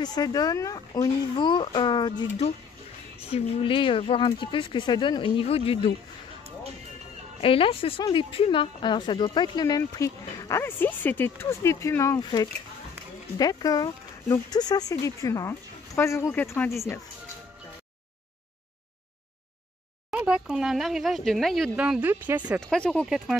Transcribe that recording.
Ça donne au niveau du dos. Si vous voulez voir un petit peu ce que ça donne au niveau du dos. Et là, ce sont des pumas. Alors, ça doit pas être le même prix. Ah si, c'était tous des pumas en fait. D'accord. Donc, tout ça, c'est des pumas. 3,99 €. En bac, on a un arrivage de maillot de bain 2 pièces à 3,99 €.